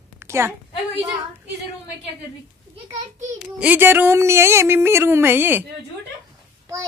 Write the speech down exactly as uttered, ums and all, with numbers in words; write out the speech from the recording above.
क्या? इधर इधर रूम में क्या कर रही? ये रूम नहीं है, ये मिम्मी रूम है ये। झूठ।